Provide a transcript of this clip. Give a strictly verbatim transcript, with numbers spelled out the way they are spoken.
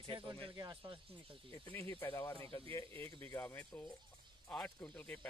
छः क्विंटल के आसपास निकलती है। इतनी ही पैदावार निकलती है एक बीघा में, तो आठ क्विंटल के।